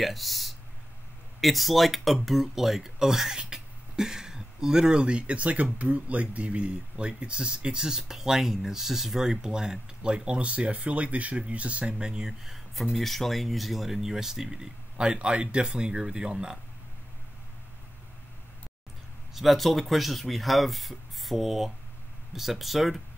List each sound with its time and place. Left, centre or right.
0.0 s speech: centre; by 11.9 s right
12.0 s speech: centre
19.3 s speech: centre